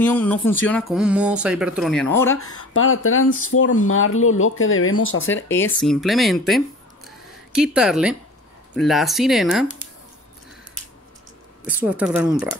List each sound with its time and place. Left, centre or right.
0.0 s speech: centre
2.7 s speech: left
5.5 s speech: centre
7.1 s a sound: centre
8.7 s speech: centre
11.6 s speech: centre